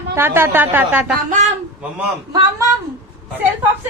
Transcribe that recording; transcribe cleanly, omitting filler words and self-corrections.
Tata tata tata. Mamam. Mamam. Mamam self.